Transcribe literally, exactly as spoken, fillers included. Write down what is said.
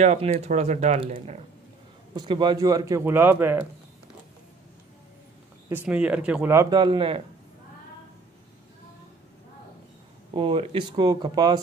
आपने थोड़ा सा डाल लेना है। उसके बाद जो अर्क गुलाब है, इसमें ये अर्क गुलाब डालना है और इसको कपास।